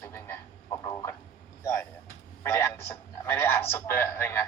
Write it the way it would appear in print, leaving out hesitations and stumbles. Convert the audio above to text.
หรือเป็นไงผมดูกัน ใหญ่อะ ไม่ได้อ่านสุดไม่ได้อ่านสุดด้วยอะไรเงี้ย